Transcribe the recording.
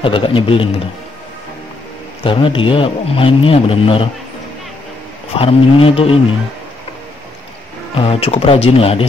Agak-agak nyebelin gitu. Karena dia mainnya benar-benar farmingnya tuh ini cukup rajin lah. Dia.